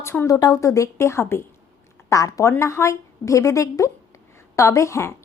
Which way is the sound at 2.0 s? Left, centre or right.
Left.